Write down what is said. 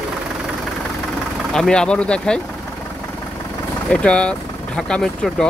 আমি আবারও দেখাই, এটা ঢাকা মেট্রো ড।